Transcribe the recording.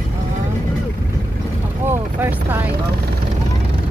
Ako, first time.